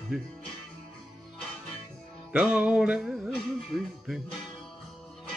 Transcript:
Don't ever leave me.